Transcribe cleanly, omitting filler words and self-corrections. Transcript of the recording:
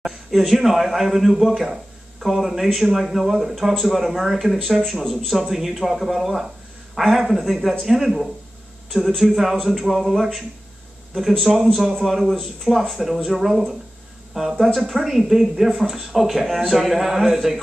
As you know, I have a new book out called A Nation Like No Other. It talks about American exceptionalism, something you talk about a lot. I happen to think that's integral to the 2012 election. The consultants all thought it was fluff, that it was irrelevant. That's a pretty big difference. Okay, so you have as a